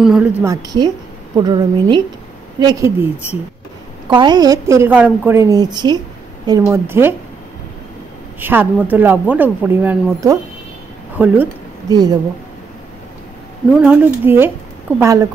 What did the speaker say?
নুন হলুদ মাখিয়ে 15 মিনিট রেখে দিয়েছি। কড়াইয়ে তেল গরম করে নিয়েছি। এর মধ্যে স্বাদ মতো লবণ ও পরিমাণ মতো হলুদ দিয়ে দেবো। নুন হলুদ দিয়ে খুব ভালো।